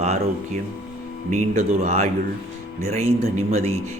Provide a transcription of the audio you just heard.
ஆரோக்கியம், நீண்டதொரு ஆயுள், நிறைந்த நிம்மதி.